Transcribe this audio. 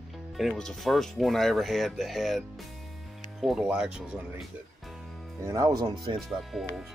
And it was the first one I ever had that had portal axles underneath it. And I was on the fence about portals.